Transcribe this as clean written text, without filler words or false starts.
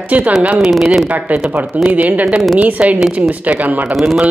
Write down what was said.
ఖచ్చితంగా మీ మీద ఇంపాక్ట్ అయితే పడుతుంది. ఇది ఏంటంటే మీ సైడ్ నుంచి మిస్టేక్ అనమాట. మిమ్మల్ని.